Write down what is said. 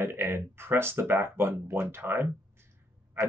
And press the back button one time. And